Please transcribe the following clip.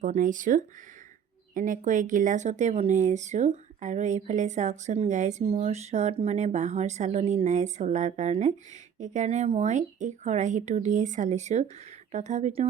বনাইছোঁ। এনেকৈ গিলাচতে বনাই আছোঁ। আৰু এইফালে চাওকচোন গাইজ, মোৰ ওচৰত মানে বাঁহৰ চালনী নাই চলাৰ কাৰণে, সেইকাৰণে মই এই খৰাহীটো দিয়ে চালিছোঁ। তথাপিতো।